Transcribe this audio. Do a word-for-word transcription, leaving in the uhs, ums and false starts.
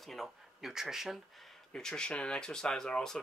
You know, nutrition. Nutrition and exercise are also